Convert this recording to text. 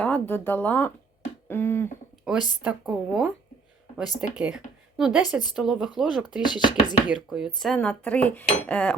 Я додала ось такого, ось таких. Ну, 10 столових ложок трішечки з гіркою. Це на 3.